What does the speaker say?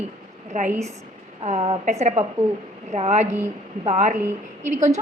Rice, పెసరపప్పు, రాగి, barley ఇవి కొంచెం.